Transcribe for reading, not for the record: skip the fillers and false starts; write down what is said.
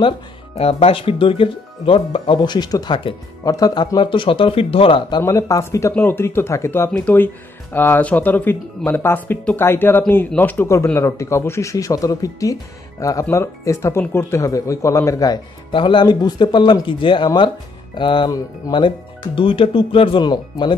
আপনার 22 ফিট দৈর্ঘ্যের রড অবশিষ্ট থাকে। অর্থাৎ আপনার তো 17 ফিট ধরা, তার মানে 5 ফিট আপনার অতিরিক্ত থাকে। তো আপনি তো ওই 17 ফিট মানে 5 ফিট তো কাইটে আর আপনি নষ্ট করবেন না রডটিকে, অবশ্যই সেই 17 ফিটটি আপনার স্থাপন করতে হবে ওই কলামের গায়ে। তাহলে আমি বুঝতে পারলাম কি যে আমার মানে দুইটা টুকরার জন্য, মানে